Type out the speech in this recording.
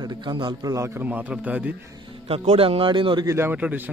എടുക്കാൻ താല്പര്യമുള്ള ആൾക്കാർ മാത്രം എടുത്താൽ മതി. കക്കോടി അങ്ങാടിയിൽ നിന്ന് 1 കിലോമീറ്റർ.